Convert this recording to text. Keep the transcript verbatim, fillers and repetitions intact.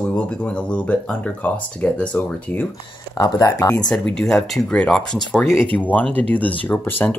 We will be going a little bit under cost to get this over to you. Uh, but that being said, we do have two great options for you. If you wanted to do the zero percent.